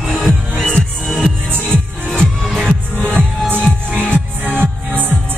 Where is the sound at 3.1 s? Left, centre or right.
Right.